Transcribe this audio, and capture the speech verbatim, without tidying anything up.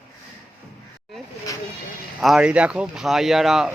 আর এই দেখো ভাইয়ারা।